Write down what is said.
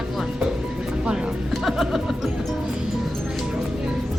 ก่อน ก่อนเหรอ